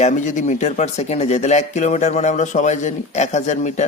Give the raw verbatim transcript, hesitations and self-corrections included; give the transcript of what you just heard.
আমি যদি metre per সেকেন্ডে যাই, তাহলে এক কিলোমিটার মানে আমরা সবাই জানি এক হাজার মিটার।